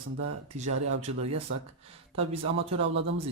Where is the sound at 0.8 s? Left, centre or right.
Centre.